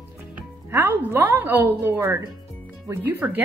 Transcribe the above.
How long, O Lord, will you forget?